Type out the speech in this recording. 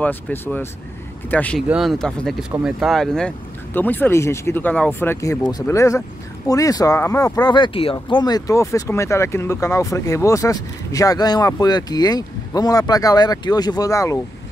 As pessoas que tá chegando, tá fazendo aqueles comentários, né? Tô muito feliz, gente, aqui do canal Frank Rebouças, beleza? Por isso, ó, a maior prova é aqui, ó. Comentou, fez comentário aqui no meu canal Frank Rebouças, já ganha um apoio aqui, hein? Vamos lá pra galera que hoje eu vou dar alô.